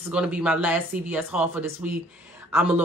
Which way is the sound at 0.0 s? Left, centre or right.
Centre.